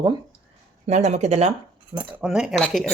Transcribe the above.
എന്നാൽ നമുക്കിതെല്ലാം ഒന്ന് ഇളക്കി.